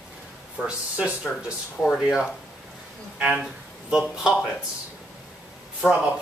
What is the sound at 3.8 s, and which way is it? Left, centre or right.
Speech, centre.